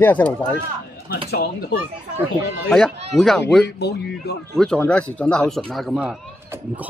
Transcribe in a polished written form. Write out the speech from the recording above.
啲細路仔。撞到。係啊，會㗎，會冇遇過。會撞到一時撞得口唇啊咁啊，唔。